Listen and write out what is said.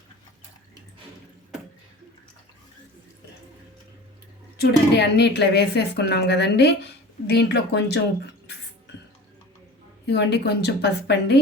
చూడండి, అన్నీ ఇట్లా వేసేసుకున్నాం కదండి. దీంట్లో కొంచెం ఇదిగోండి కొంచెం పసుపు అండి.